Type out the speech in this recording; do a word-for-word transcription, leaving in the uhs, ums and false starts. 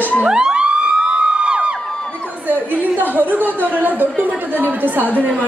Because ಇಲ್ಲಿಂದ ಹೊರಗೋದವರೆಲ್ಲ ದೊಡ್ಡ ಮಟ್ಟದಲ್ಲಿ ಇವತ್ತು ಸಾಧನೆ.